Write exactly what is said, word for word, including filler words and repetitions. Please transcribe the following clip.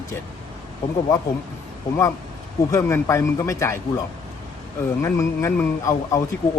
เจ็ด ผมก็บอกว่าผมผมว่ากูเพิ่มเงินไปมึงก็ไม่จ่ายกูหรอก เอองั้นมึงงั้นมึงเอาเอาที่กู